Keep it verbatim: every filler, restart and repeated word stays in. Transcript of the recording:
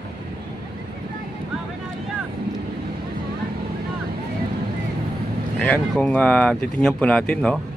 Ayan, kung uh, titingnan po natin, no?